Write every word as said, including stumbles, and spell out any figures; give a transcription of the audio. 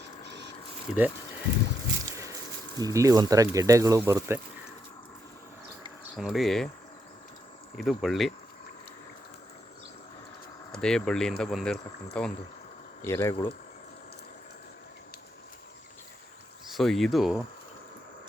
ಇದೆ. ಇಲ್ಲಿ ಒಂಥರ ಗೆಡ್ಡೆಗಳು ಬರುತ್ತೆ. ಸೊ ನೋಡಿ, ಇದು ಬಳ್ಳಿ, ಅದೇ ಬಳ್ಳಿಯಿಂದ ಬಂದಿರತಕ್ಕಂಥ ಒಂದು ಎಲೆಗಳು. ಸೊ ಇದು.